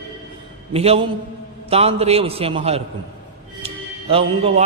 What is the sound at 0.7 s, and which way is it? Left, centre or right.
A man's voice, centre.